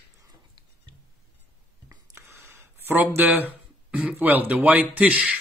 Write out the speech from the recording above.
From the, well, the whitish